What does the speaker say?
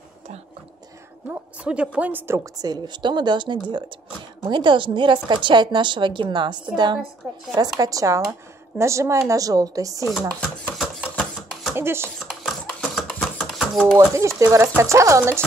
Так, ну, судя по инструкции, Лив, что мы должны делать? Мы должны раскачать нашего гимнаста. Да, раскачала. Нажимай на желтый сильно. Видишь? Вот, видишь, ты его раскачала, он начинает.